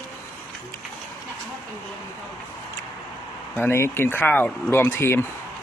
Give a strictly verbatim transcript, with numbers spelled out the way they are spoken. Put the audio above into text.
ตอนนี้กินข้าวรวมทีม